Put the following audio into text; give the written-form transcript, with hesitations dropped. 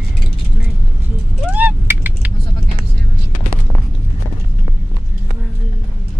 Nike. Masa pakai AC, Mas?